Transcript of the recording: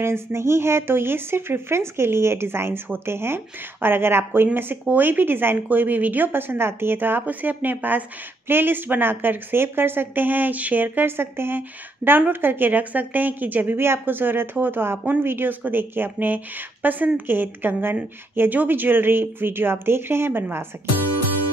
नहीं है तो ये सिर्फ रेफरेंस के लिए डिज़ाइंस होते हैं। और अगर आपको इनमें से कोई भी डिज़ाइन, कोई भी वीडियो पसंद आती है तो आप उसे अपने पास प्लेलिस्ट बनाकर सेव कर सकते हैं, शेयर कर सकते हैं, डाउनलोड करके रख सकते हैं कि जब भी आपको ज़रूरत हो तो आप उन वीडियोस को देख के अपने पसंद के कंगन या जो भी ज्वेलरी वीडियो आप देख रहे हैं बनवा सकें।